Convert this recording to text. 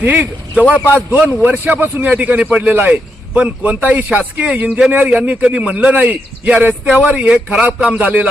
ढीग जवळपास 2 वर्षापासून या ठिकाणी पडलेला आहे, पण कोणताही शासकीय इंजिनियर यांनी कधी म्हणलं नाही या रस्त्यावर हे खराब काम झालेलं.